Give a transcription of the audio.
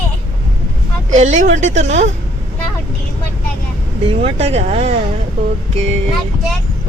ಎಲ್ಲಿಗೆ ಹೊಂಟಿತನು? ಡಿಮಾರ್ಟಾಗ. ಓಕೆ.